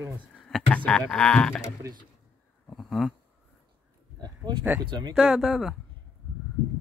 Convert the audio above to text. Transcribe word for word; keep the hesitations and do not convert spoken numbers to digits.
Uh-huh. O știucuță mică. Da, da, da.